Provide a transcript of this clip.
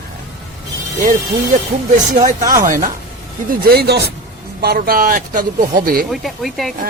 এর ফুল যে খুব বেশি হয় তা হয় না, কিন্তু যেই 10-12টা একটা দুটো হবে। ওইটা।